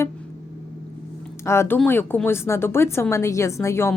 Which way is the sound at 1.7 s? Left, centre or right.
Left.